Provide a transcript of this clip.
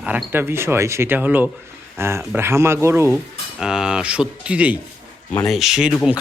আর একটা বিষয় সেটা হলো ব্রাহ্মা গরু সত্যিই মানে সেই রকম।